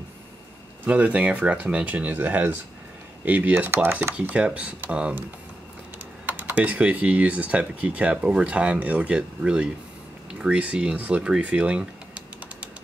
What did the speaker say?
Another thing I forgot to mention is it has ABS plastic keycaps. Basically, if you use this type of keycap, over time it'll get really greasy and slippery feeling.